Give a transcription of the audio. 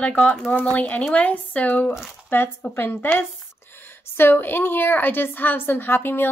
I got normally anyway, so let's open this. So in here, I just have some Happy Meal.